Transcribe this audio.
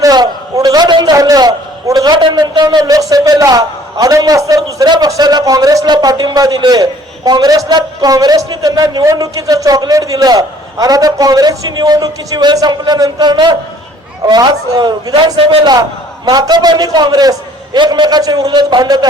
उद्घाटन झालं. उद्घाटन नंतर लोकसभेला आदम मास्तर दुसऱ्या पक्षाला, काँग्रेसला पाठिंबा दिले. काँग्रेसने त्यांना निवडणुकीचं चॉकलेट दिलं आणि आता काँग्रेसची निवडणुकीची वेळ संपल्यानंतर आज विधानसभेला माकप आणि काँग्रेस एकमेकाच्या विरोधात भांडत.